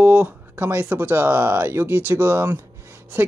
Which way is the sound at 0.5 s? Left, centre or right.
Right.